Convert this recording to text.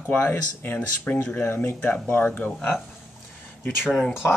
Clockwise, and the springs are going to make that bar go up. You turn them clockwise.